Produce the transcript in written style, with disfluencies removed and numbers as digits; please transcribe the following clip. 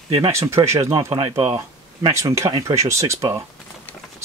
The maximum pressure is 9.8 bar, maximum cutting pressure is 6 bar.